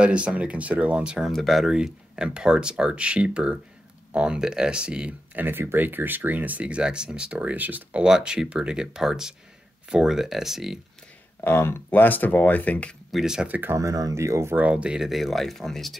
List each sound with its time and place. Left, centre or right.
0.0 s speech: centre
1.3 s speech: centre
1.7 s speech: centre
5.4 s speech: right; by 7.5 s centre
7.5 s speech: right
8.0 s speech: centre
11.4 s speech: left
13.1 s speech: centre
13.5 s speech: right
13.7 s speech: right
14.1 s speech: right
14.5 s speech: right
15.0 s speech: centre